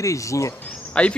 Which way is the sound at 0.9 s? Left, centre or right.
Centre.